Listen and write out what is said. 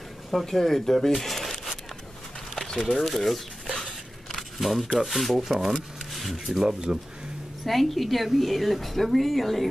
Okay, Debbie. So there it is. Mom's got them both on, and she loves them. Thank you, Debbie. It looks really,